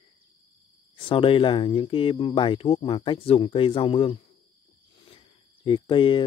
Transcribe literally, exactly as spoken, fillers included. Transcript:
Sau đây là những cái bài thuốc mà cách dùng cây rau mương. Thì cây